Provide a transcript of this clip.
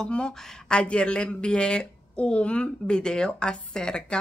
Ayer le envié un video acerca